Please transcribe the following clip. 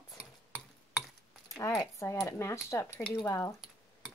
Alright, so I got it mashed up pretty well.